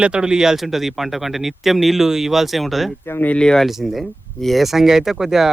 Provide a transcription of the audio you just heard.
తడులు ఇవ్వాల్సి ఉంటుంది ఈ పంటకు? అంటే నిత్యం నీళ్లు ఇవ్వాల్సి ఉంటుంది. నిత్యం నీళ్ళు ఇవ్వాల్సిందే. ఈ ఏసంగి అయితే కొద్దిగా.